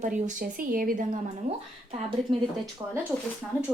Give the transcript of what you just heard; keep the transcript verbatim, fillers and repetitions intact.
Use చేసి ఏ విధంగా మనము ఫ్యాబ్రిక్ మీదకి తెచ్చుకోవాలో చూపిస్తున్నాను.